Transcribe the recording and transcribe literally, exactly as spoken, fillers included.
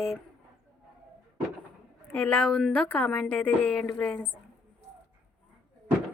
ఎలా ఉందో కామెంట్ అయితే చేయండి ఫ్రెండ్స్.